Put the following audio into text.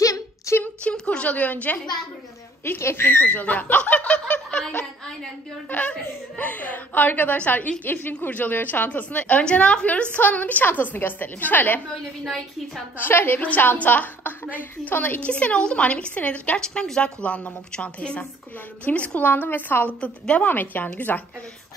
Kim kurcalıyor önce? Ben kurcalıyorum. İlk Eflin kurcalıyor. Aynen gördüm işte gününü. Arkadaşlar ilk Eflin kurcalıyor çantasını. Önce ne yapıyoruz? Tuana'nın bir çantasını gösterelim. Şöyle. Böyle bir Nike çanta. Şöyle bir çanta. Nike. Tuana 2 sene oldu mu annem? 2 senedir gerçekten güzel kullandım ama bu çantayı sen. Temiz kullandım. Temiz kullandım ve sağlıklı. Devam et yani, güzel. Evet.